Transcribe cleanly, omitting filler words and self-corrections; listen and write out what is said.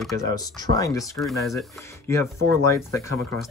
Because I was trying to scrutinize it. You have four lights that come across.